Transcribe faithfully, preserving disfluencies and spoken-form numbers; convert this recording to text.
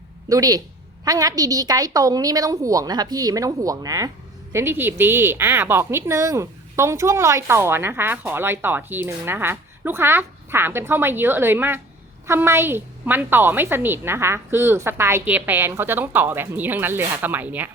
ดูดิ ถ้างัดดีๆไกด์ตรงนี่ไม่ต้องห่วงนะคะ พี่ไม่ต้องห่วงนะ sensitive ดี อ่า บอกนิดนึง ตรงช่วงรอยต่อนะคะ ขอรอยต่อทีนึงนะคะ ลูกค้าถามกันเข้ามาเยอะเลยมากทำไมมันต่อไม่สนิทนะคะ คือสไตล์ Japan เขาจะต้องต่อแบบนี้ทั้งนั้นเลยค่ะ สมัยเนี้ย